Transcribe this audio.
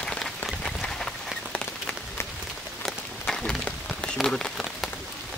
お、絞れてきた。